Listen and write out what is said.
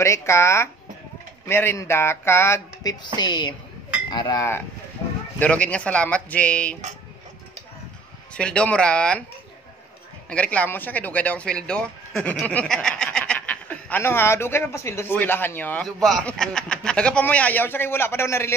Libre ka merienda kag Pepsi. Ara. Duro gid nga salamat, Jay. Sweldo mo ran? Nagareklamo siya kay dugay daw ang sweldo. Ano ha? Dugay man pa sweldo sa eskwelahan nyo? Ba? Nagapamuyayaw siya kay wala pa daw na-release.